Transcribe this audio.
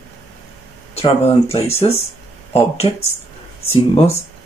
Travel and places, objects, symbols,